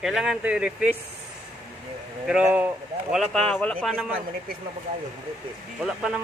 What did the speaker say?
Kailangan to i-refresh. Pero wala pa naman. Manipis man pag-ayo, manipis. Wala pa naman.